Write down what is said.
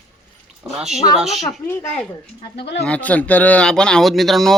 राशी राशी. हा चल, तर आपण आहोत मित्रांनो.